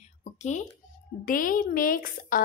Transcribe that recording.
Okay, they makes